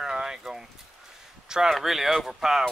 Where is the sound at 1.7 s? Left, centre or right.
Centre.